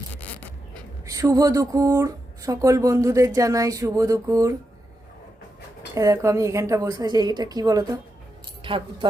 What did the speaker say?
শুভ দুপুর সকল বন্ধুদের জানাই শুভ দুপুর। দেখো আমি এখানটা বসে আছি, এটা কি বলতো, ঠাকুর।